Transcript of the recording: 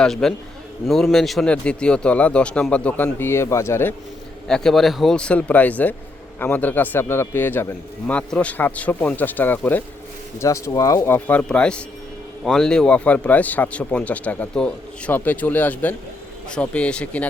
আসবেন নূর ম্যানশনের দ্বিতীয় তলা, 10 নম্বর দোকান, বিয়ে বাজারে। একেবারে হোলসেল প্রাইসে আমাদের কাছে আপনারা পেয়ে যাবেন মাত্র 750 টাকা করে। Just wow offer price, only offer price 750 টাকা। তো শপে চলে আসবেন, শপে এসে কিনা।